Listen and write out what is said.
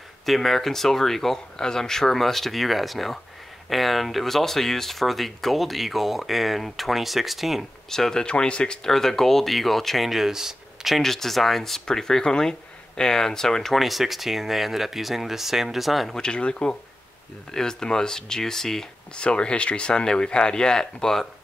The American Silver Eagle, as I'm sure most of you guys know. And it was also used for the Gold Eagle in 2016. So the Gold Eagle changes designs pretty frequently. And so in 2016, they ended up using this same design, which is really cool. It was the most juicy Silver History Sunday we've had yet, but